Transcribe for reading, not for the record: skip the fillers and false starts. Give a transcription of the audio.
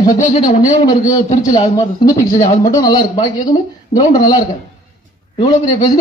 Sathya stadium ஒன்னே ஒன்று இருக்கு திருச்சியில், அது மாதிரி சிந்தட்டிக் ஸ்டேடியம், அது மட்டும் நல்லா இருக்கு. பாக்கி எதுவுமே கிரவுண்ட் நல்லா இருக்காது. இவ்வளோ பெரிய ஃபெசிலிட்டி.